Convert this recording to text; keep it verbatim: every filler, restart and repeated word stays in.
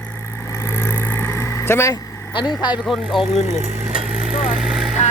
ใช่ไหม อันนี้ใครเป็นคนออกเงินนี่ ก็